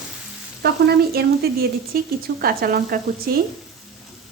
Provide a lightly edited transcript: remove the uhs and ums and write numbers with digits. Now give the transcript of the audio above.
তখন আমি এর মধ্যে দিয়ে দিচ্ছি কিছু কাঁচা লঙ্কা কুচি।